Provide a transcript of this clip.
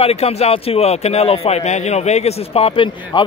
Everybody comes out to a Canelo fight, man. You know, Vegas is popping.